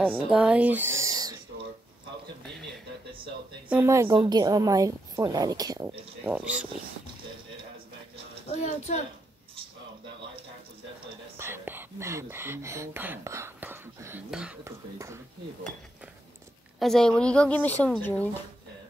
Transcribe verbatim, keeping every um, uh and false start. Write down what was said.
Um, guys, I might go get on my Fortnite account, honestly. Oh yeah, what's up? Isaiah, will you go get me some drink?